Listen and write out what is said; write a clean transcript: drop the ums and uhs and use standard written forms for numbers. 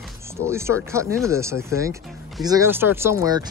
Slowly start cutting into this, I think, because I got to start somewhere.